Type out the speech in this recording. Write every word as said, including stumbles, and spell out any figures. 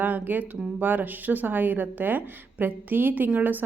ಹಾಗೆ ತುಂಬ ರಶ್ಶು ಸಹ ಇರುತ್ತೆ ಪ್ರತಿ ತಿಂಗಳು ಸಹ.